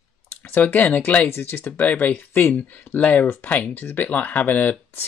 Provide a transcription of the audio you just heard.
So again, a glaze is just a very, very thin layer of paint. It's a bit like having a